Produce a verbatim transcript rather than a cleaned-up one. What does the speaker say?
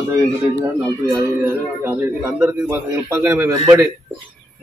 వెంకటేష్ గారు, నలుగురు యాదగిరి గారు, యాదగిరి అందరికీ మాకు చెప్పంగానే మేము వెంబడి.